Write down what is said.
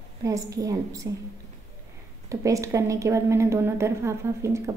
Press की help से। तो पेस्ट करने के बाद मैंने दोनों तरफ half half inch का।